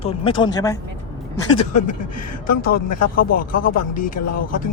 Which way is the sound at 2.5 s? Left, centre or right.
Left.